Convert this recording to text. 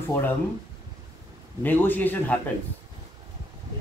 Forum, negotiation happens.